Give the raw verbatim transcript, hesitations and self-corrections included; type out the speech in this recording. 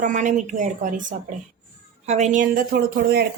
પ્રમાણે મીઠું એડ કરીશું આપણે. હવે એની અંદર થોડું થોડું એડ.